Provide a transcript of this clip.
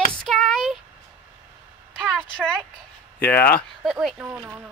This guy, Patrick. Yeah. Wait, wait, no.